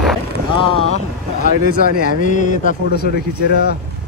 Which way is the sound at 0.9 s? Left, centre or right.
Left.